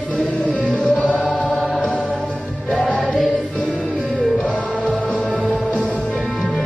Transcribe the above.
Who you are. That is who you are.